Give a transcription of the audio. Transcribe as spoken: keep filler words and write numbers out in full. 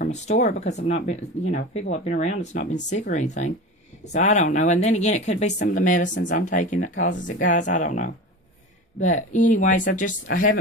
From a store because I've not been, you know, people I've been around, it's not been sick or anything. So I don't know. And then again, it could be some of the medicines I'm taking that causes it, guys. I don't know. But anyways, I've just, I haven't.